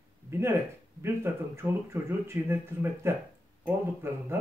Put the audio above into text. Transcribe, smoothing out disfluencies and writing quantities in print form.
Binerek bir takım çoluk çocuğu çiğnettirmekte olduklarından.